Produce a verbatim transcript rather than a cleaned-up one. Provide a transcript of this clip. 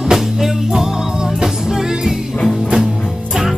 And one is three.